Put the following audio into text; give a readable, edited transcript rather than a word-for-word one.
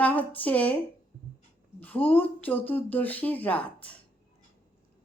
হচ্ছে ভূত চতুর্দশীর রাত।